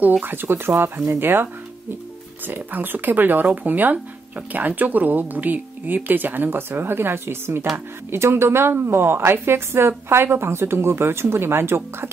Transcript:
가지고 들어와 봤는데요. 이제 방수캡을 열어보면 이렇게 안쪽으로 물이 유입되지 않은 것을 확인할 수 있습니다. 이 정도면 뭐 IPX5 방수 등급을 충분히 만족하기.